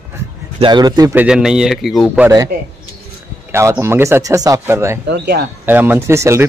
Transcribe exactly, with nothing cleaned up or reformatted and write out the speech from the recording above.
जागृति प्रेजेंट नहीं है क्योंकि ऊपर है। क्या बात है, मंगेश अच्छा साफ कर रहा है। तो क्या? अरे मंथली सैलरी।